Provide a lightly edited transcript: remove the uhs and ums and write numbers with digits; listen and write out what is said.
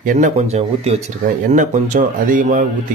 எண்ணெய் கொஞ்சம் ஊற்றி வச்சுருக்கேன். எண்ணெய் கொஞ்சம் அதிகமாக ஊற்றி.